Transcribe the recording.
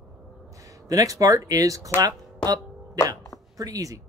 The next part is clap, up, down. Pretty easy.